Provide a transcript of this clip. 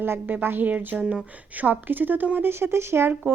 লাগবে বাহিরের জন্য। সব কিছু তো তোমাদের সাথে শেয়ার।